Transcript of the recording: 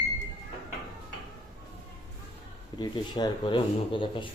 ভিডিওটি শেয়ার করে অন্যকে দেখা।